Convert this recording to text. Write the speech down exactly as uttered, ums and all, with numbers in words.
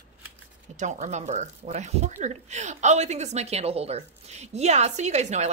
I don't remember what I ordered. Oh, I think this is my candle holder. Yeah, so you guys know I